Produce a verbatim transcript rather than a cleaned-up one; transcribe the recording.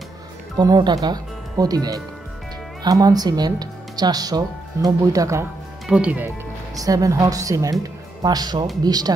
পনেরো টাকা প্রতি ব্যাগ। আমান সিমেন্ট চারশো নব্বই টাকা প্রতি bag. Seven horse cement পাঁচশো বিশ টাকা।